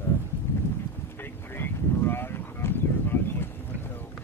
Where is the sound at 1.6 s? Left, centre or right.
Left.